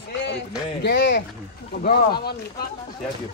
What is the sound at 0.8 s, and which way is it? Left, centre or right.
A man's voice, left.